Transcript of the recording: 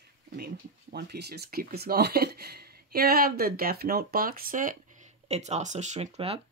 I mean, One Piece just keeps going. Here I have the Death Note box set. It's also shrink wrapped.